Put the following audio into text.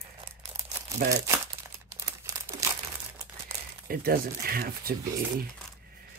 But it doesn't have to be.